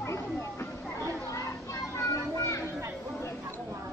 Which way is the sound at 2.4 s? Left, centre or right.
Left.